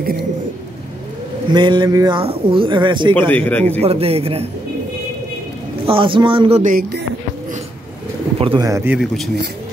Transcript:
Mail ने भी वैसे ही ऊपर देख रहा है किसी को। ऊपर देख रहे हैं, आसमान को देखते हैं। ऊपर तो है भी अभी कुछ नहीं।